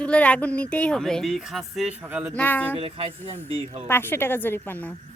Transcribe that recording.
চুলের আগুন নিতেই হবে। আমি বি খাচ্ছি সকালে, না। দুধ করে খাইছি, আমি বি খাবো। 500 টাকা জরিমানা।